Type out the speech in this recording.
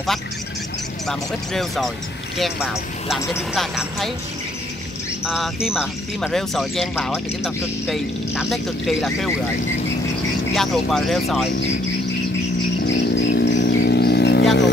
Vách và một ít rêu sồi chen vào làm cho chúng ta cảm thấy khi mà rêu sồi chen vào thì chúng ta cảm thấy cực kỳ là khêu gợi. Da thuộc và rêu sồi. Da thuộc.